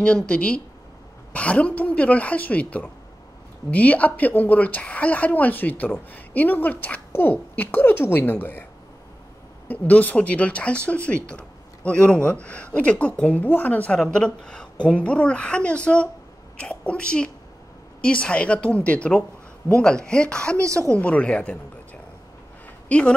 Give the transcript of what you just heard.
인연들이 바른 분별을 할 수 있도록, 네 앞에 온 거를 잘 활용할 수 있도록 이런 걸 자꾸 이끌어주고 있는 거예요. 너 소질을 잘 쓸 수 있도록. 이런 거. 이렇게 그 공부하는 사람들은 공부를 하면서 조금씩 이 사회가 도움되도록 뭔가를 해가면서 공부를 해야 되는 거죠. 이거는.